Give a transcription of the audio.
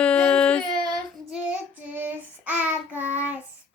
Görüşürüz. Görüşürüz. Arkadaşlar.